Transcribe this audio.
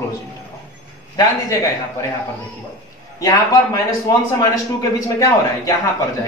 ध्यान दीजिएगा यहाँ पर देखिए, यहाँ पर -1 से -2 के बीच में क्या हो रहा है, यहाँ पर जाएगा।